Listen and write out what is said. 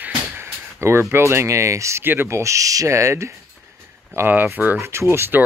We're building a skiddable shed for tool storage.